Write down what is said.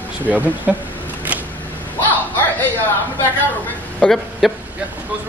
Should be open. Yeah. Wow. All right. Hey, I'm gonna back out real quick. Okay. Yep. Yep. Close.